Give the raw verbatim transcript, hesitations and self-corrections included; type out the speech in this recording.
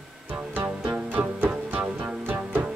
(no speech)